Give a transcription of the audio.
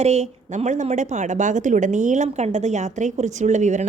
നമ്മൾ നമ്മുടെ പാഠഭാഗത്തിലുടനീളം കണ്ടത് യാത്രയെക്കുറിച്ചുള്ള വിവരണം.